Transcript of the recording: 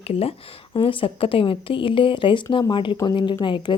ಇಲ್ಲ ಅಂದ್ರೆ ಸಖತ್ತಾಗಿ ಬಂತು. ಇಲ್ಲೇ ರೈಸ್ನ ಮಾಡಿಟ್ಕೊಂಡಿನಿ ರೀ ನಾ ಎಗ್ ರೈಸ್.